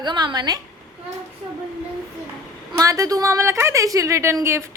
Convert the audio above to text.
अगं मामाने. मग आता तू मामाला काय देशील रिटर्न गिफ्ट?